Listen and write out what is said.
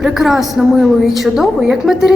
Прекрасну, милу і чудову, як материнська.